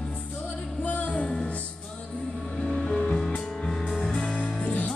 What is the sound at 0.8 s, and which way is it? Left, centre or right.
Music, left.